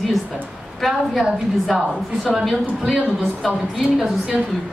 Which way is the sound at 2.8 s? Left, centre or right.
Centre.